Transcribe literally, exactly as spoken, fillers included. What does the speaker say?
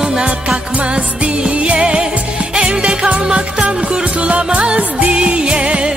Takmaz diye, evde kalmaktan kurtulamaz diye.